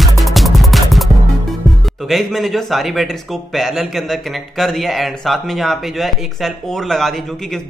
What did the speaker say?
तो गाइज मैंने जो सारी बैटरीज को पैरेलल के अंदर कनेक्ट कर दिया एंड साथ में यहाँ पे जो है एक सेल और लगा दी जो कि